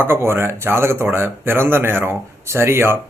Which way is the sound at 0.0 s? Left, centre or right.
Right.